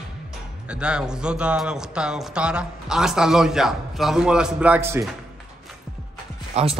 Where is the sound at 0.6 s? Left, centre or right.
Centre.